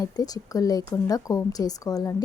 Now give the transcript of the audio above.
అయితే చిక్కులు లేకుండా కోమ్ చేసుకోవాలండి.